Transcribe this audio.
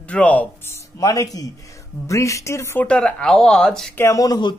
Drops. মানে কি? বৃষ্টির ফোঁটার আওয়াজ কেমন?